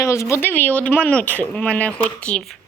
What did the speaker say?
Розбудив і обмануть мене хотів.